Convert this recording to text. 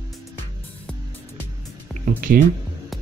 Okay.